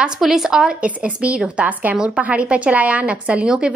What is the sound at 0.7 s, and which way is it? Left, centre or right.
A woman's voice, right.